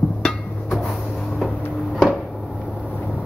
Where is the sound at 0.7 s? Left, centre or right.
Centre.